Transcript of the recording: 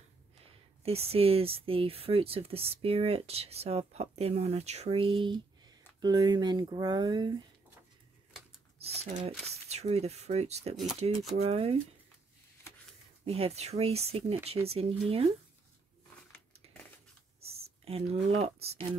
This is the fruits of the spirit, so I've popped them on a tree, bloom and grow. So it's through the fruits that we do grow. We have 3 signatures in here and lots and